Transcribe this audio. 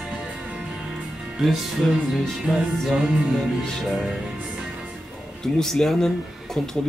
Bist für mich mein Sonnenschein. Du musst lernen, kontrollieren.